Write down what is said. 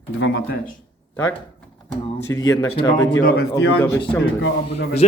Dwoma też. Tak? No. Czyli jednak trzeba będzie obudowę zdjąć, obudowę ściągnąć. Tylko obudowę.